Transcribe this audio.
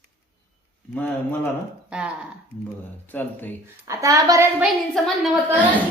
मला ना? हा. बर, चालतंय. आता बऱ्याच बहिणींचं म्हणणं होतं.